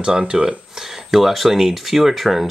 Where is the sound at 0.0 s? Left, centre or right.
Centre.